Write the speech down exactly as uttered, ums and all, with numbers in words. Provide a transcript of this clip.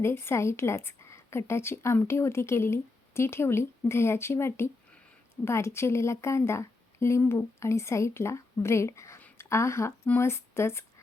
साईडलाच कटाची आमटी होती केलेली, ती ठेवली, दह्याची वाटी, बारीक चिरलेला कांदा, लिंबू आणि साईडला ब्रेड. आहा, मस्तच.